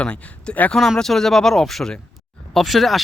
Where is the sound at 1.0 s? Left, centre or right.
Centre.